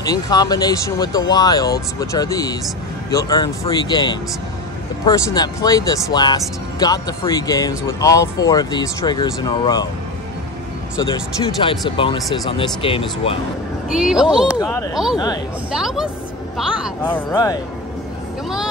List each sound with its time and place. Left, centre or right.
0.0 s speech: centre
11.6 s speech: centre
13.8 s speech: centre
14.6 s speech: centre
15.7 s speech: centre